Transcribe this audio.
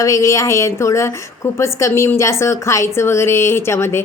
वेगळी आहे आणि थोडं खूपच कमी, म्हणजे असं खायचं वगैरे ह्याच्यामध्ये.